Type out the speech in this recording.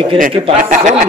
¿Crees que pasó?